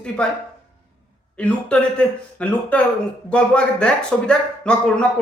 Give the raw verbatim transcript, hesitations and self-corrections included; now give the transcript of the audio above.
পায়। এই লুকটা নিতে, লুকটা গল্প আগে দেখ, ছবি দেখ, নকল নকল।